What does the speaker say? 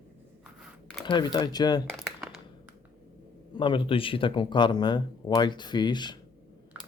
Hej, witajcie. Mamy tutaj dzisiaj taką karmę Wild Fish.